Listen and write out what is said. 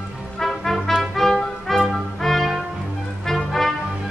(no speech)